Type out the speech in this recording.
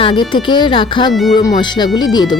আগে থেকে রাখা গুঁড়ো মশলাগুলি দিয়ে দেবো।